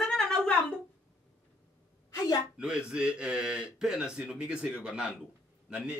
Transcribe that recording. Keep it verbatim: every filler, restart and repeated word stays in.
Ngana na uambu. Haya. Nweze eh, pena sindu mingi sikekwa nandu na ni.